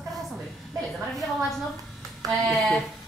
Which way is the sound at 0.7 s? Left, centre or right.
Centre.